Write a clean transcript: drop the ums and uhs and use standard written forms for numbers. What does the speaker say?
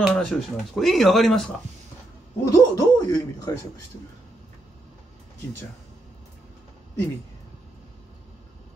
話をします。これ意味わかりますか？どういう意味で解釈してる？金ちゃん。意味。